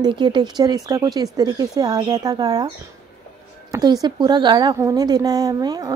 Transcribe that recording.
देखिए टेक्सचर इसका कुछ इस तरीके से आ गया था गाढ़ा। तो इसे पूरा गाढ़ा होने देना है हमें।